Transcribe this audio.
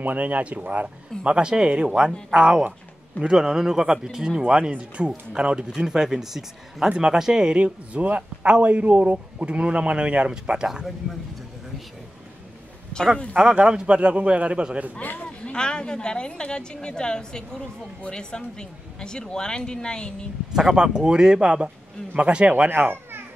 Mwana wenyu achirwara, makashaya here one hour inoti vanhu vanoonekwa ka between 1 and 2 kana kuti between 5 and 6? Hanzi makashaya here zuva awa iroro kuti munoona mwana wenyu ari muchipatara? Akagara muchipatara kwenguva yakareba zvakaita sei? Akagara, ini ndakachengeta sekuru for gore something achirwara ndinaini. Saka pagore, baba, makashaya one hour?